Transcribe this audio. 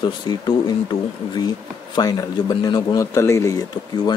તો C2 into V final. જો બંનેનો ગુણોત્તર લઈ લઈએ તો ક્યુ વન.